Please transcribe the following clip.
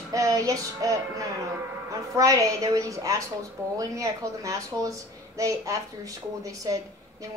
Yes, no. On Friday, there were these assholes bullying me. I called them assholes. After school, they said they